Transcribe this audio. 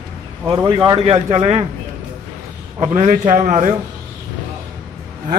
और वही गार्ड के हाल चाल हैं, अपने लिए चाय बना रहे हो? हैं?